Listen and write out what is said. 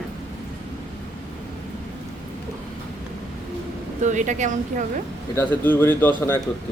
তো এটা কেমন কি হবে? এটা আছে 2 ভরি 10 আনা 1 রত্তি।